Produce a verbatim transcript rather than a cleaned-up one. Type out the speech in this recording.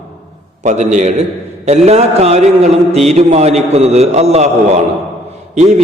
പതിനേഴ്, എല്ലാ കാര്യങ്ങളും തീരുമാനിക്കുന്നത് അള്ളാഹുവാണ്. ഈ.